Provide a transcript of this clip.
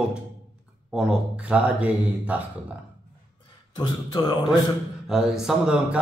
Ono, krađe i tako da. To oni su. Samo da vam.